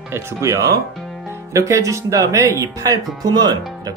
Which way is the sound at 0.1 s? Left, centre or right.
Centre.